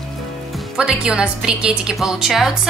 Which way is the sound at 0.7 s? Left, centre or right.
Centre.